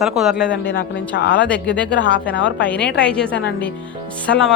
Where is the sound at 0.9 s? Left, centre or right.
Left.